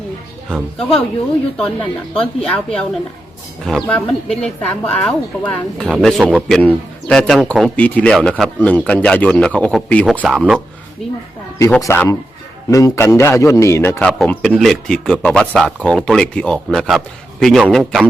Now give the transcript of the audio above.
ครับ ก็เว้าอยู่ตอนนั้นน่ะ ตอนที่เอาไปเอานั่นน่ะ ครับ ว่ามันเป็นเลข 3บ่เอาก็วาง ครับในสมกับเป็นแต่จังของปีที่แล้วนะครับ1กันยายนนะครับโอ้เขาปี63เนาะ ปี63 ปี 63 1 กันยายนนี่นะครับผมเป็นเลขที่เกิดประวัติศาสตร์ของตัวเลขที่ออกนะครับพี่น้องยังจำ